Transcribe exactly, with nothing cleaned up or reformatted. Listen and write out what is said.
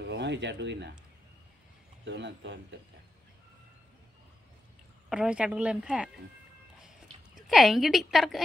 ᱨᱚᱦᱚᱭ ᱪᱟᱰᱩᱭᱮᱱᱟ ᱛᱚ ᱚᱱᱟ ᱛᱚ ᱪᱮᱫ ᱞᱮᱠᱟ? ᱨᱚᱦᱚᱭ ᱪᱟᱰᱩ ᱞᱮᱱᱠᱷᱟᱡ ᱪᱤᱠᱟᱹᱭᱟᱹᱧ, ᱜᱤᱰᱤ ᱩᱛᱟᱹᱨ ᱠᱟᱜ᱾